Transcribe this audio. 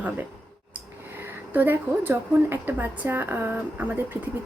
হবে। তো দেখো, যখন একটা বাচ্চা আমাদের পৃথিবীতে